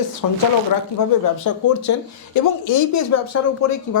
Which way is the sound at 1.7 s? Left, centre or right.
Left.